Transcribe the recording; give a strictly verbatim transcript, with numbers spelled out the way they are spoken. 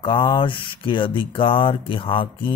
आकाश के अधिकार के हाकिम।